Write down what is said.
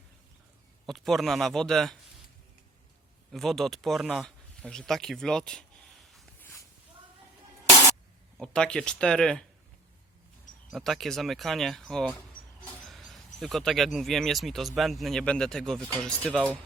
Odporna na wodę. Wodoodporna. Także taki wlot. O takie cztery. Na takie zamykanie. O. Tylko tak jak mówiłem, jest mi to zbędne, nie będę tego wykorzystywał.